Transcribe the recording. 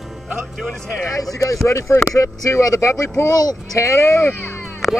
Oh, doing his hair. Guys, you guys ready for a trip to the bubbly pool? Tanner?